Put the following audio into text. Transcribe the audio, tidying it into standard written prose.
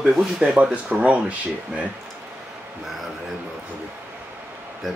Bit. What you think about this Corona shit, man? Nah, that motherfucker. That